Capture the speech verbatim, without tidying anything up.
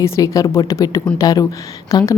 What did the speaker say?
శ్రీకర్ బొట్టు పెట్టుకుంటారు. కంకణం.